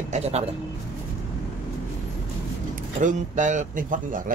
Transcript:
ឯងចេះប្រាប់ទេរឿងដែលនេះផុតគឺអាកន្លែង។